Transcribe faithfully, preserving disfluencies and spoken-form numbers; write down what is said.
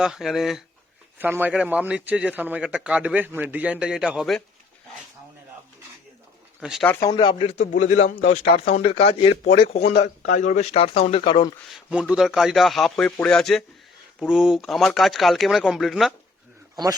এখানে সানমাইকারে মাপ নিচ্ছে যে সানমাইকারটা কাটবে, মানে ডিজাইনটা যেটা হবে। স্টার সাউন্ডের আপডেট তো বলে দিলাম, দাও স্টার সাউন্ডের কাজ এরপরে খোকন দা কাজ ধরবে স্টার সাউন্ডের, কারণ মন্টুদার কাজটা হাফ হয়ে পড়ে আছে পুরো। আমার কাজ কালকে মানে কমপ্লিট না, আমার।